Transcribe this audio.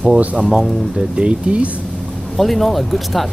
Pose among the deities. All in all, a good start.